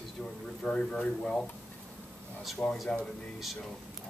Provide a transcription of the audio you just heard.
He's doing very, very well. Swelling's out of the knee, so.